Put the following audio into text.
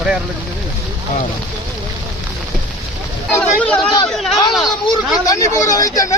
ஊருக்கு தண்ணி போகிற வைத்த.